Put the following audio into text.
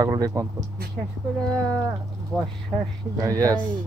ବିশেষ করে বর্ষার সিজনটাই।